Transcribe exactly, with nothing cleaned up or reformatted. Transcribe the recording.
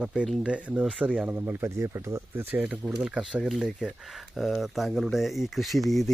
പാറപ്പേലിന്റെ നഴ്സറിയാണ് നമ്മൾ പരിചയപ്പെട്ടത്. തീർച്ചയായിട്ടും കൂടുതൽ കർഷകരിലേക്ക് ആ, താങ്കളുടെ ഈ കൃഷി രീതി.